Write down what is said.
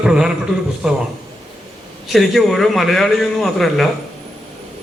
പ്രധാനപ്പെട്ട ഒരു പുസ്തകമാണ്. ശരിക്കും ഓരോ മലയാളിയെന്ന് മാത്രമല്ല.